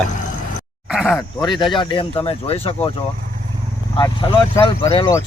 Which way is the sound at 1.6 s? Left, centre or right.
Centre.